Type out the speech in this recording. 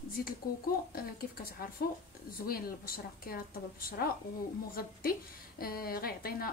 زيت الكوكو كيف كتعرفوا زوين للبشره، كيرطب البشرة ومغذي، غيعطينا.